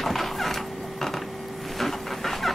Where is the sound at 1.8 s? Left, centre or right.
Centre.